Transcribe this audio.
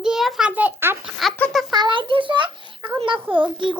দিয়ে আঠাটা ফালাই দিয়েছে। এখন দেখো কি।